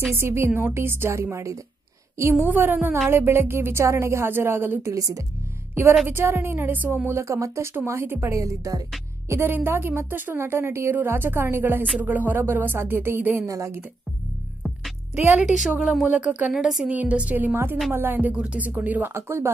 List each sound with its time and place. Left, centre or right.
0.1 s a woman's voice: right
2.4 s a woman's voice: right
4.9 s a woman's voice: right
6.0 s a woman's voice: right
7.1 s speech: right
9.3 s a woman's voice: right
13.5 s speech: right
15.3 s a woman's voice: centre
16.1 s a woman's voice: centre
16.9 s a woman's voice: centre